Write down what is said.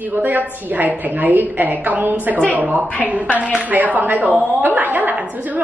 試過得一次係停喺金色嗰度咯。平瞓嘅時候。係啊，瞓喺度。咁但係而家難少少，因為